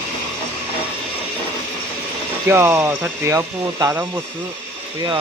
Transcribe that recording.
叫它只要不打到木丝，不要。